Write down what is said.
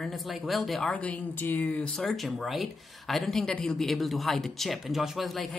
Is like, well, they are going to search him, right? I don't think that he'll be able to hide the chip. And Joshua is like,